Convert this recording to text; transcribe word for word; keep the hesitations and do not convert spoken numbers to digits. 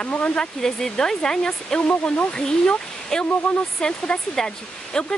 Morando aqui desde dois anos, eu moro no Rio, eu moro no centro da cidade. Eu